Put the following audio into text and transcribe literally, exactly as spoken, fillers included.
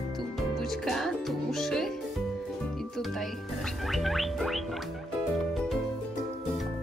Tu buźka, tu uszy i tutaj reszta.